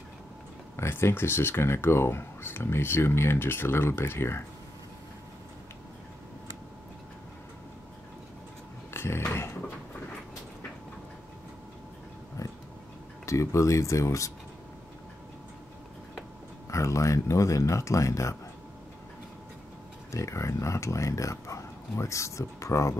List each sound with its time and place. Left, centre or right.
0.7 s speech: left
8.9 s a sound: left
13.2 s speech: left
16.7 s speech: left
20.1 s speech: left